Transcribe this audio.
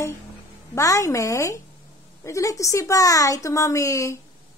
Bye, May. Would you like to say bye to Mommy?